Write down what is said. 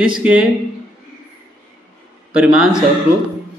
इसके परिमाण स्वरूप।